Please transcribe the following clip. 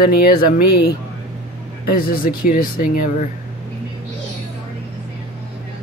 Than he is a me. This is the cutest thing ever.